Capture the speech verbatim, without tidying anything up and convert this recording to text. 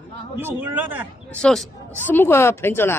有味了的。说什么个品种了？